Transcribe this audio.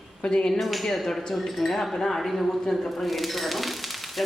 கொஞ்சம் எண்ணெய் ஊற்றி அதை தொடச்சி விட்டுக்குங்க. அப்போ தான் அடியில் ஊற்றினதுக்கப்புறம் எடுக்க வரும்.